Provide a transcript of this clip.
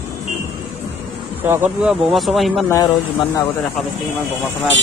তো আগত বোমা চোমা সিমান নাই আৰু, যিমান আগতে দেখা পাইছিলোঁ সিমান বোমা চোমা।